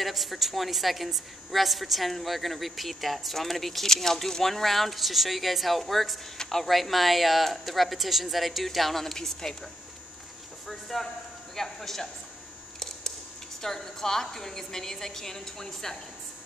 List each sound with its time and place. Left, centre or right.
0.0 s a woman's voice: centre
6.3 s speech: centre
6.6 s a woman's voice: centre
10.7 s a woman's voice: centre
12.7 s a sound: centre
13.6 s a woman's voice: centre